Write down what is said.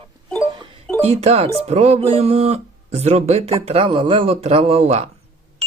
І так, спробуємо зробити тралалело тралала.